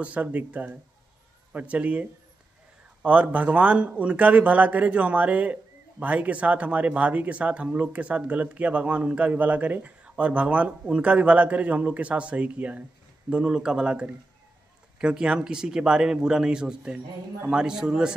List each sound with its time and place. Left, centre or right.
0.0 s speech: centre